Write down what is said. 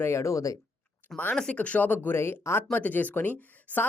అయ్యాడు ఉదయ్. మానసిక క్షోభకు గురై ఆత్మహత్య చేసుకొని.